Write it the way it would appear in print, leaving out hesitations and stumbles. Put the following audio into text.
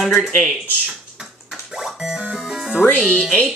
H. 3